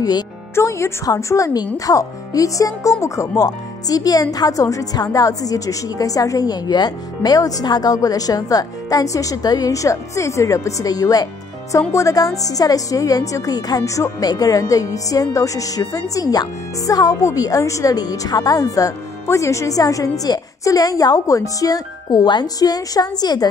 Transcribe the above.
耘，终于闯出了名头，于谦功不可没。即便他总是强调自己只是一个相声演员，没有其他高贵的身份，但却是德云社最最惹不起的一位。从郭德纲旗下的学员就可以看出，每个人对于谦都是十分敬仰，丝毫不比恩师的礼仪差半分。不仅是相声界，就连摇滚圈、古玩圈、商界等。